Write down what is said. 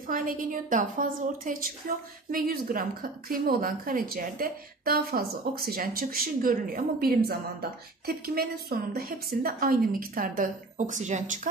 Hale geliyor, daha fazla ortaya çıkıyor ve 100 gram kıyma olan karaciğerde daha fazla oksijen çıkışı görünüyor ama birim zamanda. Tepkimenin sonunda hepsinde aynı miktarda oksijen çıkar.